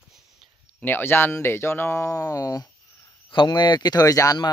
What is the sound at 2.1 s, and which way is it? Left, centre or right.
Speech, left.